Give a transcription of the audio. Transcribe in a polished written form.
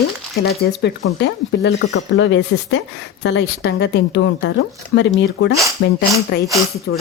ఇలా చేసి పెట్టుకుంటే పిల్లలకు కప్పులో వేసిస్తే చాలా ఇష్టంగా తింటూ ఉంటారు. మరి మీరు కూడా వెంటనే ట్రై చేసి చూడండి.